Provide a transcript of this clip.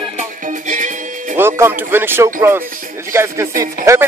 Welcome to Windhoek Showgrounds. As you guys can see, it's happening.